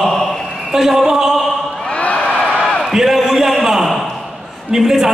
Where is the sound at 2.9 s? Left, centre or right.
Centre.